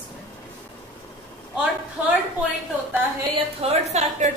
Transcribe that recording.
में। और third point होता है या थर्ड फैक्टर।